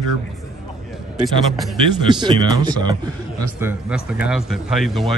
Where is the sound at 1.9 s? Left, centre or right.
Centre.